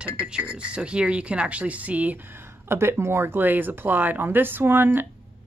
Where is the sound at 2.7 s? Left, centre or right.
Right.